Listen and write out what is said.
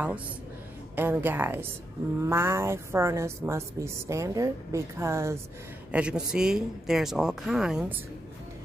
House. And guys, my furnace must be standard because, as you can see, there's all kinds.